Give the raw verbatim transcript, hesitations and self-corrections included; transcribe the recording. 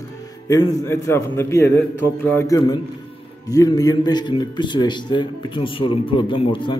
Evinizin etrafında bir yere toprağa gömün. yirmi yirmi beş günlük bir süreçte bütün sorun, problem ortadan